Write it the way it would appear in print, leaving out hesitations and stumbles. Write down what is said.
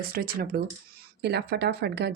Guest వచ్చినప్పుడు ఇలా ఫటాఫట్గా.